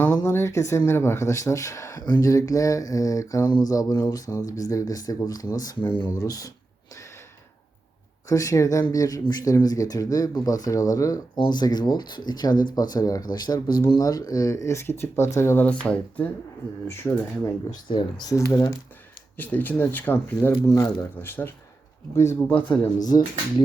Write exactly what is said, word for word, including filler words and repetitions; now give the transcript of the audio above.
Kanalımdan herkese merhaba arkadaşlar. Öncelikle e, kanalımıza abone olursanız, bizlere destek olursanız memnun oluruz. Kırşehir'den bir müşterimiz getirdi bu bataryaları. on sekiz volt iki adet batarya arkadaşlar. Biz bunlar e, eski tip bataryalara sahipti. E, şöyle hemen gösterelim sizlere. İşte içinden çıkan piller bunlardı arkadaşlar. Biz bu bataryamızı